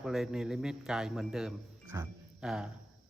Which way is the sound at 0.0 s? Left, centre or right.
Centre.